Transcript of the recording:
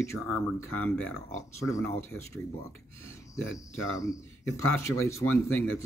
Armored Combat, sort of an alt history book that it postulates one thing, that